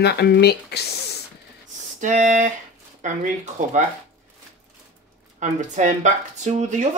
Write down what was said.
That and mix, stir and recover, and return back to the oven.